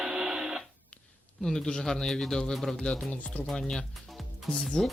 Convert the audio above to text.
Ну, не дуже гарне я відео вибрав для демонстрування звуку.